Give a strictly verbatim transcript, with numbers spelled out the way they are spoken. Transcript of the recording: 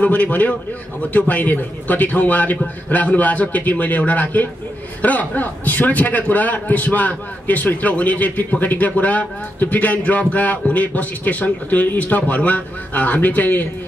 पनि भन्यो, अब त्यो पाइँदैन। कति ठाउँ उहाँहरूले राख्नु भएको छ, त्यति मैले एउटा राखेँ। र सुरक्षाका कुरा, त्यसमा त्यसभित्र हुने चाहिँ पिक पकेटिङका कुरा, त्यो पिक एन्ड ड्रपका हुने बस स्टेसन त्यो स्टपहरूमा हामीले चाहिँ।